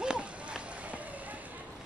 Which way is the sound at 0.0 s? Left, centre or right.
Centre.